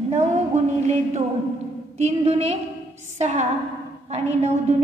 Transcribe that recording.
9 गुणिले 2, 3 दुने 6 आणि 9 दुने.